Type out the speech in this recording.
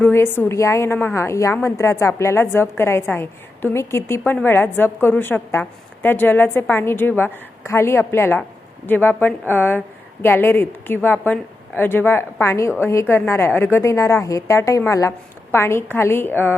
गृहे सूर्याय नमः या मंत्राचा आपल्याला जप करायचा आहे. तुम्ही किती पण वेळा जप करू शकता. त्या जलाचे पाणी जेव्हा खाली आपल्याला, जेव्हा आपण गॅलरीत किंवा आपण जेव्हा पाणी हे करणार आहे, अर्घ देणार आहे, त्या टाईमाला पाणी खाली.